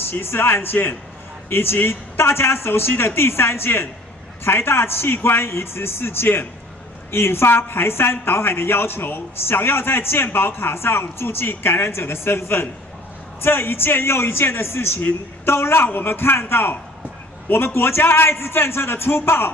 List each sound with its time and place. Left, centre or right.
0.1 s a woman's voice: left